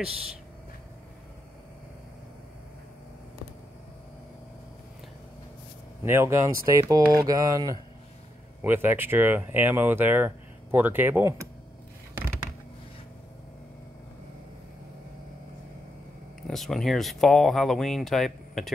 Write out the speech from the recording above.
Nail gun, staple gun with extra ammo there. PorterCable. This one here is fall Halloween type material.